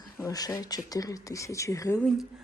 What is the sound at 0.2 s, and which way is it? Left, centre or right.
Speech, centre.